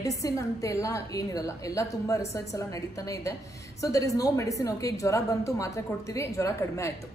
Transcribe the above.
Medicine ಅಂತೆಲ್ಲ ಏನಿರಲ್ಲ, ಎಲ್ಲ ತುಂಬಾ ರಿಸರ್ಚ್ ಎಲ್ಲ ನಡೀತಾನೆ ಇದೆ. So there is no medicine. Okay, ಜ್ವರ ಬಂತು, ಮಾತ್ರೆ ಕೊಡ್ತೀವಿ, ಜ್ವರ ಕಡಿಮೆ ಆಯ್ತು.